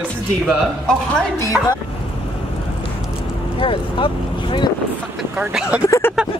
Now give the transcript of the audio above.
This is Diva. Oh, hi, Diva. Here, stop trying to suck the guard dog.